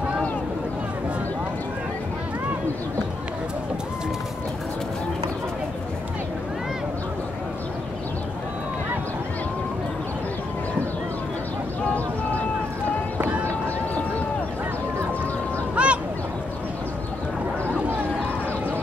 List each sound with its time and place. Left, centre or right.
15.7 s duck: right